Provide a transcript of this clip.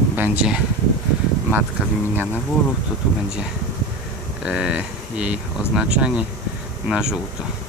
Będzie matka wymieniana w ulu, to tu będzie jej oznaczenie na żółto.